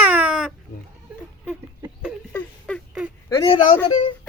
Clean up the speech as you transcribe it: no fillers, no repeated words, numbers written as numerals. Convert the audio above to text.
এ রাও তো রে।